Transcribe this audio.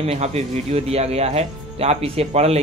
में यहाँ पे वीडियो दिया गया है, तो आप इसे पढ़ लें।